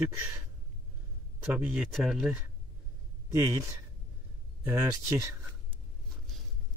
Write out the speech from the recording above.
Tabi yeterli değil. Eğer ki